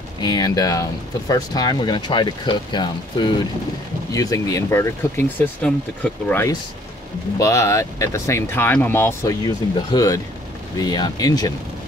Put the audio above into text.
And for the first time, we're gonna try to cook food using the inverter cooking system to cook the rice. But at the same time, I'm also using the hood, the engine.